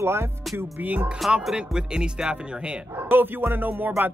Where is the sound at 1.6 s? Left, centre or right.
Centre.